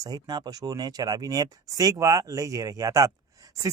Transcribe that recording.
સહિતના પશુઓને ચરાવીને સેગવા લઈ જઈ રહ્યા હતા. શ્રી.